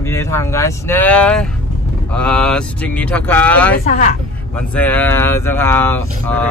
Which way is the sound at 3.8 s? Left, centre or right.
Left.